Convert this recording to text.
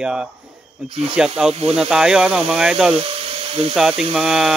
Mag-shout out muna tayo ano mga idol dun sa ating mga